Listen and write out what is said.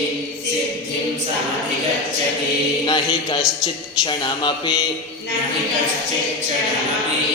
सिद्धिं समधिगच्छति। न हि कश्चित् क्षणमपि। न हि कश्चित् क्षणमपि।